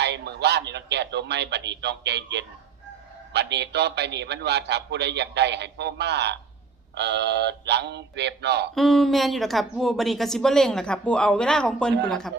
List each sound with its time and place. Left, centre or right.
0.0 s a man's voice: right
8.7 s a woman's voice: centre